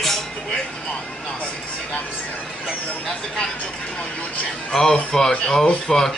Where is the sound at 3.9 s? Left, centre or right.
Left.